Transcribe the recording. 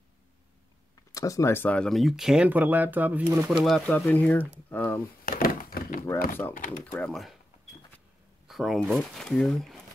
That's a nice size. I mean, you can put a laptop if you want to put a laptop in here. Let me grab something. Let me grab my Chromebook here.